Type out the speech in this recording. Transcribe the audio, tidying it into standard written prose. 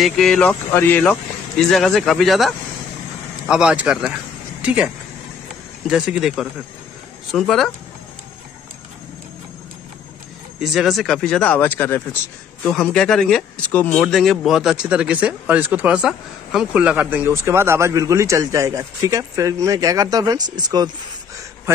एक ये लॉक और ये लॉक इस जगह से काफ़ी ज़्यादा आवाज़ कर रहा है, ठीक है। जैसे कि देख पा रहे हो, सुन पा रहा, इस जगह से काफ़ी ज़्यादा आवाज़ कर रहे हैं फ्रेंड्स। तो हम क्या करेंगे, इसको मोड़ देंगे बहुत अच्छे तरीके से और इसको थोड़ा सा हम खुला कर देंगे, उसके बाद आवाज़ बिल्कुल ही चल जाएगा, ठीक है। फिर मैं क्या करता हूँ फ्रेंड्स, इसको।